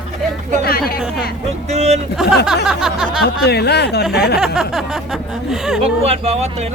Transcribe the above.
เพิ่งตื่น เขาเตยล่าตอนไหนล่ะ ประกวดบอกว่าตื่น